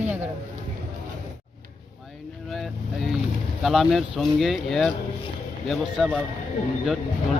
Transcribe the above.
এই কালামের সঙ্গে এর ব্যবসা বা।